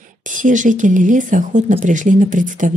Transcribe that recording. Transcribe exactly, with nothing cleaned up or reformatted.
Все жители леса охотно пришли на представление.